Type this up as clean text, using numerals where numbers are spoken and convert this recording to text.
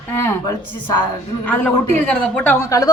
வலிச்சு அதுல ஒட்டி இருக்கிறத போட்டு அவங்க கழுவ.